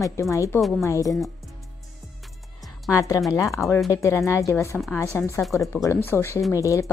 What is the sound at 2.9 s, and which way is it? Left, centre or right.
A woman's voice, left.